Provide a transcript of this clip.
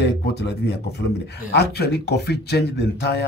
Quote lakini ya Koffi Olomide. Actually, Koffi changed the entire.